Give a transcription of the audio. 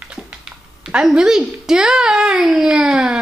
I'm really doing.